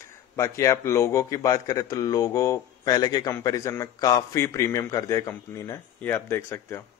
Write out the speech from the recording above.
बाकी आप लोगो की बात करें तो लोगो पहले के कंपैरिजन में काफ़ी प्रीमियम कर दिया है कंपनी ने, ये आप देख सकते हो।